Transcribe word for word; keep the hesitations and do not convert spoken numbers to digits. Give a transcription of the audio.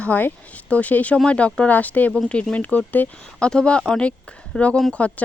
হয়। তো সেই সময় ডক্টর আসতে এবং ট্রিটমেন্ট করতে অথবা অনেক রকম খরচা।